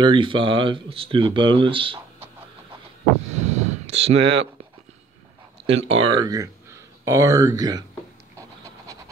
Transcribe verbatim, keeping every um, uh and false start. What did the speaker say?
thirty-five. Let's do the bonus. Snap and arg. Arg.